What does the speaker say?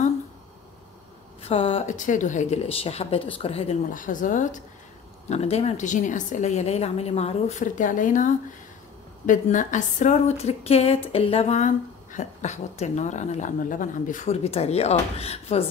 فتفادوا هيدي الأشياء. حبيت اذكر هيدي الملاحظات لأنه دايما بتجيني أسئلة، يا ليلى اعملي معروف ردي علينا، بدنا أسرار وتركات اللبن. رح وطي النار أنا لأنه اللبن عم بيفور بطريقة فظيعة.